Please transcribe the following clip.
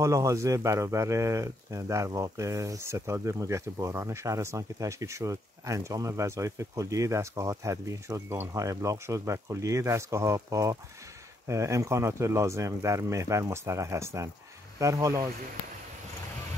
حال حاضر برابر در واقع ستاد مدیریت بحران شهرستان که تشکیل شد، انجام وظایف کلیه دستگاه ها تدوین شد، به آنها ابلاغ شد و کلیه دستگاه ها با امکانات لازم در محور مستقر هستند. در حال حاضر.